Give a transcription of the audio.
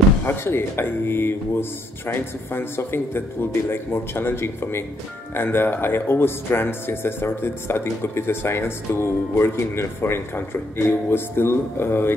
Actually, I was trying to find something that will be like more challenging for me, and I always dreamt since I started studying computer science to work in a foreign country. I was still